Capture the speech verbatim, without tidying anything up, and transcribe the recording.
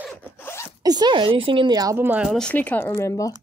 Is there anything in the album? I honestly can't remember.